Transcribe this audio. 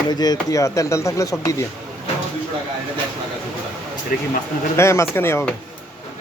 ওই যে তেল টেল থাকলে সব দিয়ে দিয়ে। এটা কি মাঝখানে? হ্যাঁ, মাঝখানে হবে।